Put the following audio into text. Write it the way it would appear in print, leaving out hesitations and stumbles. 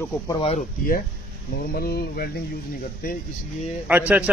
जो copper wire होती है, normal welding use नहीं करते, इसलिए। अच्छा।